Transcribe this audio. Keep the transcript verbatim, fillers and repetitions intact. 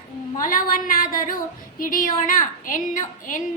ಮೊಲವನ್ನಾದರೂ ಹಿಡಿಯೋಣ ಎನ್ನು.